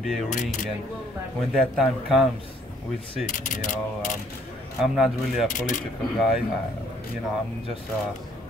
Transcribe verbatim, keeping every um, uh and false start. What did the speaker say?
N B A ring, and when that time comes, we'll see. You know, um, I'm not really a political guy. I, you know, I'm just a